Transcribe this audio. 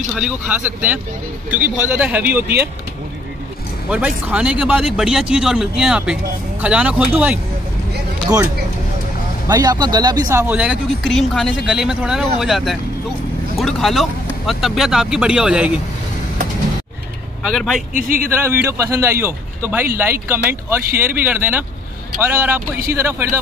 थाली को खा सकते हैं क्योंकि बहुत ज़्यादा हैवी होती है। और भाई खाने के बाद एक बढ़िया चीज़ और मिलती है यहाँ पे, खजाना खोल दूँ भाई, गुड़। भाई आपका गला भी साफ हो जाएगा क्योंकि क्रीम खाने से गले में थोड़ा ना वो हो जाता है, तो गुड़ खा लो और तबीयत आपकी बढ़िया हो जाएगी। अगर भाई इसी की तरह वीडियो पसंद आई हो तो भाई लाइक, कमेंट और शेयर भी कर देना। और अगर आपको इसी तरह फरीदाबाद।